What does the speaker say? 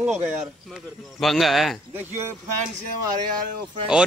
हो गया यार, भंगा है। देखिए फैंस है हमारे यार, वो। और।